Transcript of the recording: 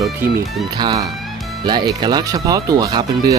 รถที่มีคุณค่า และเอกลักษณ์เฉพาะตัวครับเพื่อนๆ